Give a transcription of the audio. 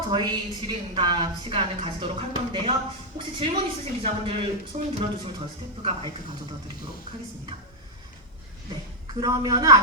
저희 질의응답 시간을 가지도록 할 건데요. 혹시 질문 있으신 기자분들 손 들어주시면 저희 스태프가 마이크 가져다 드리도록 하겠습니다. 네, 그러면은.